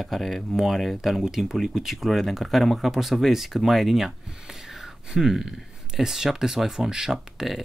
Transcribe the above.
Care moare de-a lungul timpului cu ciclurile de încărcare, măcar poți să vezi cât mai e din ea. S7 sau iPhone 7?